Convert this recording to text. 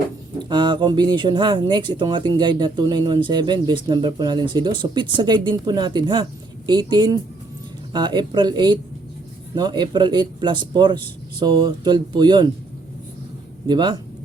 combination ha. Next, itong ating guide na 2917, best number po natin si 2. So pizza guide din po natin ha. 18, April 8, no? April 8 plus 4. So 12 po 'yon. 'Di ba?